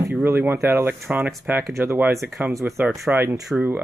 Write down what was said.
If you really want that electronics package, otherwise it comes with our tried and true